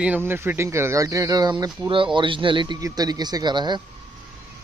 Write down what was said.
हमने फिटिंग कर दिया, अल्टरनेटर हमने पूरा ओरिजिनलिटी की तरीके से करा है।